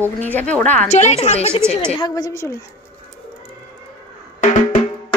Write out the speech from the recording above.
ভোগ নিয়ে যাবে, ওরা আনতেও চলে এসেছে। ঢাক বাজাবি, চলে।